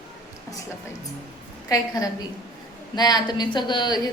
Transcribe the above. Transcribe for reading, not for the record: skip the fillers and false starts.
असला पाहिजे. काय खराबी नाही. आता मी सगळं हे.